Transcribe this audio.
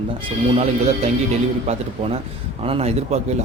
So 3 நாள் இங்கே தான் தங்கி டெலிவரி பார்த்துட்டு போனேன். ஆனால் நான் எதிர்பார்க்கவே இல்லை.